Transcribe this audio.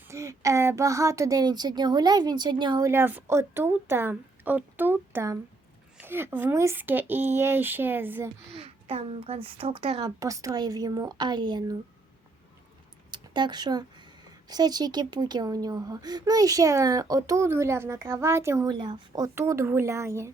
Багато де він сьогодні гуляв. Він сьогодні гуляв отута, отута, в миске, і я ще з там конструктора построїв йому арену. Так що все чики-пуки у нього. Ну і ще отут гуляв, на кроваті гуляв, отут гуляє.